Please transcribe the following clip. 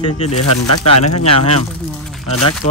Cái địa hình đất đai nó khác nhau ha. Đất của.